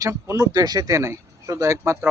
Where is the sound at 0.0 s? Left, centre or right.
Right.